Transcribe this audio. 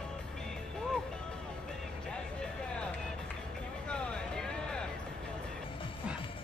Woo. That's it, down. Keep it going, yeah.